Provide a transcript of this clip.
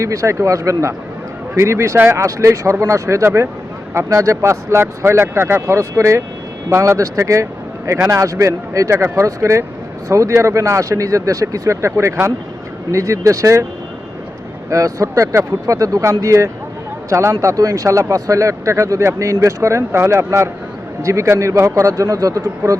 ভিসায় কেউ আসবেন না। ফ্রি ভিসায় আসলেই সর্বনাশ হয়ে যাবে। আপনার যে 5 লাখ 6 লাখ টাকা খরচ করে বাংলাদেশ থেকে এখানে আসবেন, এই টাকা খরচ করে সৌদি আরবে না আসে নিজের দেশে কিছু একটা করে খান। নিজের দেশে ছোট্ট একটা ফুটপাতে দোকান দিয়ে চালান, তাতেও ইনশাল্লাহ 5-6 লাখ টাকা যদি আপনি ইনভেস্ট করেন তাহলে আপনার জীবিকা নির্বাহ করার জন্য যতটুকু প্রয়োজন।